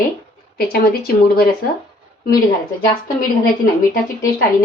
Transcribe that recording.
त्याच्यामध्ये चिमूटभर असं मीठ घालायचं. जास्त मीठ घालायचे नाही, मिठाची टेस्ट आली.